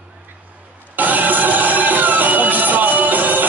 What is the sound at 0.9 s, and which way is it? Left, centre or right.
Music, right.